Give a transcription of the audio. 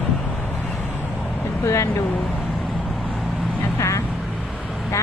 เพื่อนๆดู นะคะ